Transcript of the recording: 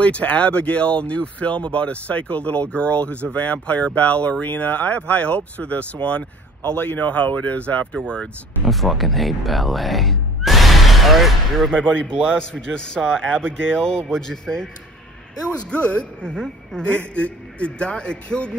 Way to Abigail, new film about a psycho little girl who's a vampire ballerina. I have high hopes for this one. I'll let you know how it is afterwards. I fucking hate ballet. All right, here with my buddy Bless. We just saw Abigail. What'd you think? It was good. It killed